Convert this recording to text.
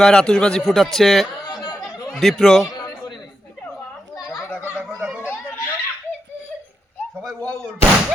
এবার আতশবাজি ফুটাচ্ছে দীপ্র। সবাই।